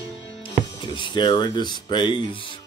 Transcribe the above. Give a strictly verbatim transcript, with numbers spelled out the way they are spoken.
To stare into space.